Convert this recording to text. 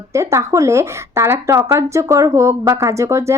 তাহলে তালাকটা অকার্যকর হোক বা কার্যকর।